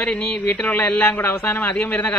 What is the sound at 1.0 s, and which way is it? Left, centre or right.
Speech, left.